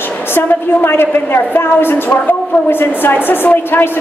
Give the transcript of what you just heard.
Some of you might have been there, thousands, where Oprah was inside, Cicely Tyson.